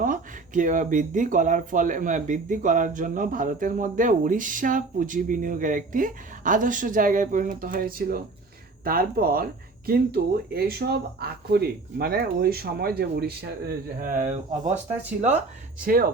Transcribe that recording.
বৃদ্ধি করার ফলে, বৃদ্ধি করার জন্য ভারতের মধ্যে উড়িষ্যা পুঁজি বিনিয়োগের একটি আদর্শ জায়গায় পরিণত হয়েছিল। তারপর কিন্তু এইসব আক্ষরিক, মানে ওই সময় যে উড়িষ্যার অবস্থা ছিল সেই।